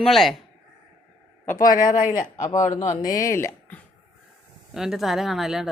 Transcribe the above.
മോളെ, പപ്പ വരാറായില്ല. അപ്പോൾ അവിടുന്ന് വന്നേ ഇല്ല. അവന്റെ തല കാണാനില്ല.